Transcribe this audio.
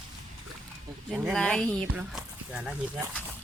เป็นหลายหีบเหรอ จ้า หลายหีบแล้ว